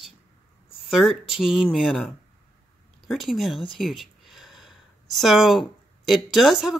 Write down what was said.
13 mana. 13 mana, that's huge. So it does have a